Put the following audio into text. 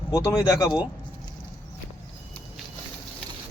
প্রথমেই দেখাবো।